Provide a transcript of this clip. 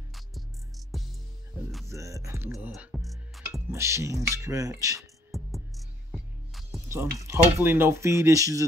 What is that? Little machine scratch. So hopefully no feed issues.